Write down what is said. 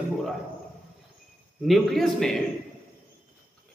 हो रहा है। न्यूक्लियस में।